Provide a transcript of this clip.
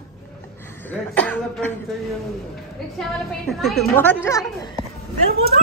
Rickshaw वाला paint चाहिए। Rickshaw वाला पेंट। मान जा।